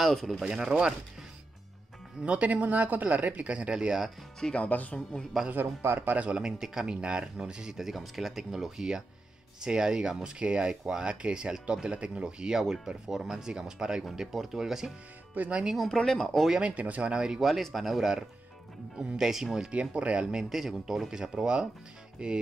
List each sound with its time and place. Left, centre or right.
0.0 s speech: centre
0.4 s speech: centre
2.2 s speech: right
4.6 s speech: left
5.5 s speech: right
6.0 s speech: right
6.3 s speech: centre
15.3 s speech: right
15.9 s speech: centre
16.6 s speech: right
17.4 s speech: centre
19.7 s speech: right
20.4 s speech: centre